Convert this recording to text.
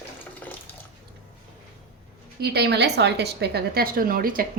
ಈ ಟೈಮಲ್ಲೇ ಸಾಲ್ಟ್ ಎಷ್ಟು ಬೇಕಾಗುತ್ತೆ ಅಷ್ಟು ನೋಡಿ ಚೆಕ್.